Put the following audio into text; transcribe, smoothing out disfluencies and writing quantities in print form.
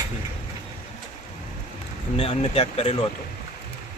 એમને અન્ન ત્યાગ કરેલો હતો.